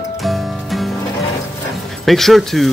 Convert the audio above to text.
Make sure to